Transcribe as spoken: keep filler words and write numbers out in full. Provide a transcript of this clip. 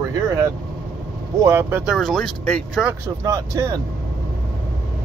Over here had, boy, I bet there was at least eight trucks, if not ten.